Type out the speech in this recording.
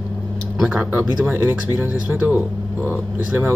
अभी तो मैं इनएक्सपीरियंस इसमें, तो इसलिए मैं।